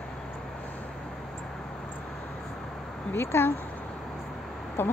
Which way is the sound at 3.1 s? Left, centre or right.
Left.